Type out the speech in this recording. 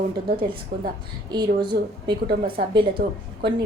ఉంటుందో తెలుసుకుందాం. ఈరోజు మీ కుటుంబ సభ్యులతో కొన్ని